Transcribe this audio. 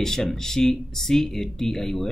Cation, C-A-T-I-O-N.